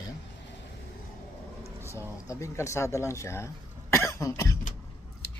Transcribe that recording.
Ayan. So, tabing kalsada lang siya.